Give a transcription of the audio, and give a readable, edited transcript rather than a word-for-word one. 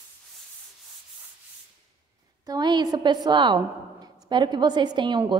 Então é isso, pessoal. Espero que vocês tenham gostado.